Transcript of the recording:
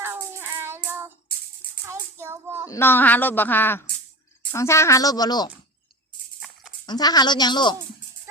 น้องหารถบ่ค่ะ น้องชาหารถบ่ลูก น้องชาหารถยังลูก